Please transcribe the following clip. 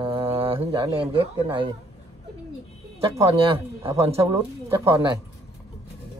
Hướng dẫn anh em ghép cái này chắc phone nha, iPhone 6 Plus chắc phone này.